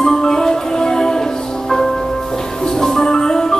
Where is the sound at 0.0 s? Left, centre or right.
Centre.